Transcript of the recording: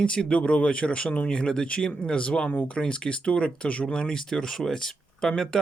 Доброго вечора, шановні глядачі. З вами український історик та журналіст Ігор Швець. Пам'ятайте,